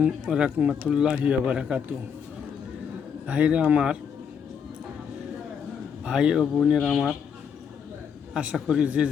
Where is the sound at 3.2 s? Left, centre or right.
Centre.